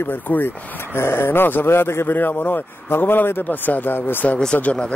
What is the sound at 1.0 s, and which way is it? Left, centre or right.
A man's voice, left.